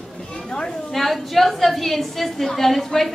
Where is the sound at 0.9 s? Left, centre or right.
Centre.